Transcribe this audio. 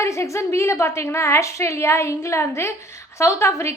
Section பியில் பார்த்தீங்கன்னா Australia, England, south Africa.